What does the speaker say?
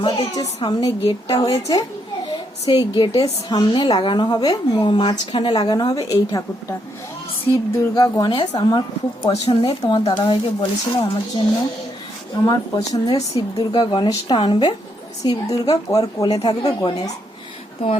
আমাদের যে সামনে গেটটা হয়েছে, সেই গেটের সামনে লাগানো হবে, মাঝখানে লাগানো হবে এই ঠাকুরটা, শিব দুর্গা গণেশ। আমার খুব পছন্দের। তোমার দাদাভাইকে বলেছিলাম আমার জন্য আমার পছন্দের শিব দুর্গা গণেশটা আনবে। শিব দুর্গা কর কোলে থাকবে গণেশ। তোমার।